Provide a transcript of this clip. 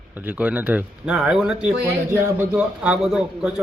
હજી કોઈ નથી આવ્યું? ના, આવ્યો નથી, પણ હજી આ બધો કચરો.